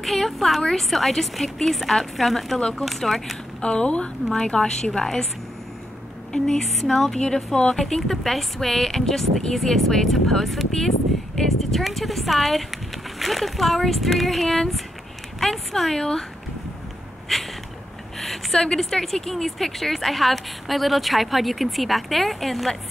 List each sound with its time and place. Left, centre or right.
0.0 s a woman's voice: centre
3.6 s speech: left
4.5 s speech: centre
6.6 s speech: centre
7.2 s a woman's voice: centre
17.3 s a sound: centre
18.8 s a woman's voice: centre